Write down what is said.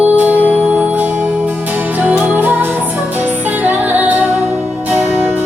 돌아설 사람.